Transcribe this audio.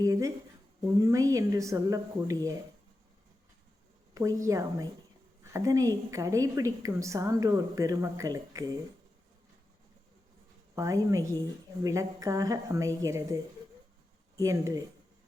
உண்மை என்று சொல்லக்கூடிய பொய்யாமை, அதனை கடைபிடிக்கும் சான்றோர் பெருமக்களுக்கு வாய்மையே விளக்காக அமைகிறது என்று.